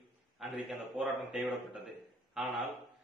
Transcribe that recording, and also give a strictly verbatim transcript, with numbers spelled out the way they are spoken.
அன்றைக்கு அந்த போராட்டம் கைவிடப்பட்டது. ஆனால்